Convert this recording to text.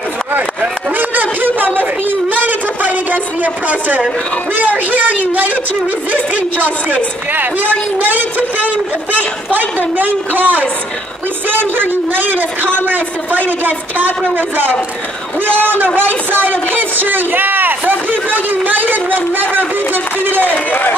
We the people must be united to fight against the oppressor. We are here united to resist injustice. Yes. We are united to fight the main cause. We stand here united as comrades to fight against capitalism. We are on the right side of history. Yes. The people united will never be defeated.